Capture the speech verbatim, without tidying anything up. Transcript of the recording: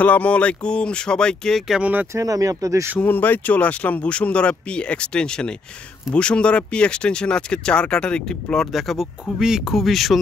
আসসালামু আলাইকুম সবাইকে, কেমন আছেন? আমি আপনাদের সুমন ভাই চলে আসলাম Bashundhara P এক্সটেনশনে। Bashundhara P extension আজকে চার কাঠার একটি প্লট দেখাবো, খুবই খুবই সুন্দর।